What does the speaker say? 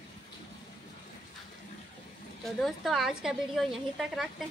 तो दोस्तों आज का वीडियो यहीं तक रखते।